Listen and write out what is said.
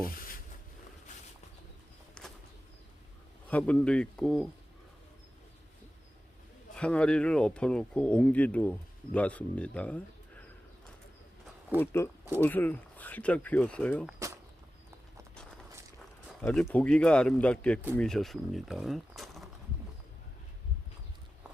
화분도 있고 항아리를 엎어놓고 옹기도 놨습니다. 꽃을 활짝 피웠어요. 아주 보기가 아름답게 꾸미셨습니다.